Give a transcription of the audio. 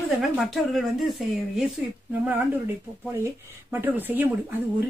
அற்புதங்கள் மற்றவர்கள் வந்து இயேசு நம்ம ஆண்டவருடைய போலயே மற்றவர்கள் செய்ய முடியும். அது ஒரு